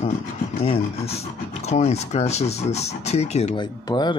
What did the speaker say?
Man, this coin scratches this ticket like butter.